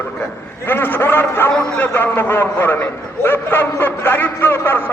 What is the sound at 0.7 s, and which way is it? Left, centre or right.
A man's voice, left.